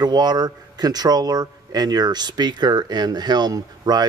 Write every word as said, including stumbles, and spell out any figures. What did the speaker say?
Underwater controller and your speaker and helm riser.